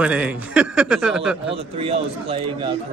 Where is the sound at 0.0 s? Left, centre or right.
Centre.